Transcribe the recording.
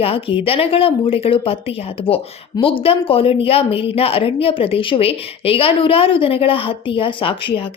ದನಗಳ ಮೂಳೆಗಳು ಪತ್ತೆಯಾದವು. ಮುಗ್ದಂ ಕಾಲೋನಿಯ ಮೇಲಿನ ಅರಣ್ಯ ಪ್ರದೇಶವೇ ಈಗ ನೂರಾರು ದನಗಳ ಹತ್ಯೆಯ ಸಾಕ್ಷಿಯಾಗಿದೆ.